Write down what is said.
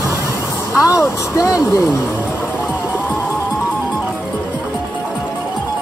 Outstanding.